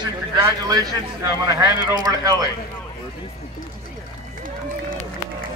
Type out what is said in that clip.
Congratulations, and I'm going to hand it over to Ellie.